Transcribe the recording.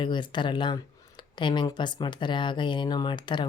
ಇರ್ತಾರಲ್ಲ, ಟೈಮ್ ಹೆಂಗೆ ಪಾಸ್ ಮಾಡ್ತಾರೆ, ಆಗ ಏನೇನೋ ಮಾಡ್ತಾರೆ.